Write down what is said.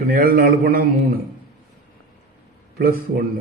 7 4 போனால் 3 ப்ளஸ் 1.